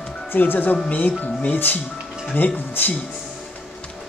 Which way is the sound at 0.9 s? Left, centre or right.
Left.